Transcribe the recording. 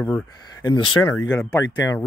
In the center. You got to bite down.